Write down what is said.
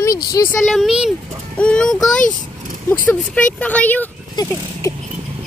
Damage yung salamin. Oh no guys, mag-subscribe na kayo.